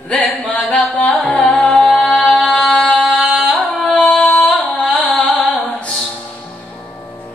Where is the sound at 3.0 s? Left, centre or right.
Left.